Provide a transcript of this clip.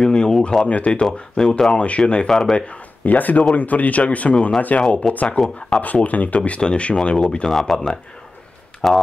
Look, hlavne v tejto neutrálnej čiernej farbe. Ja si dovolím tvrdiť, že ak by som ju natiahol pod sako, absolútne nikto by si to nevšimol, nebolo by to nápadné.